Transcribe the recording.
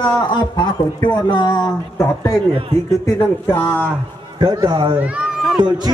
2019 no, kom tej niam txiv kwv tij neej tsa sawv daws tuaj ntsib.